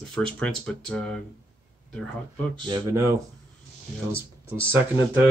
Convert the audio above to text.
The first prints, but they're hot books. You never know. Yeah. Those second and third.